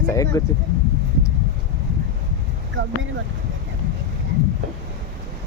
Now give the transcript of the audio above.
Side కూర్చో. కొబ్బరి కొట్టుకుందాం.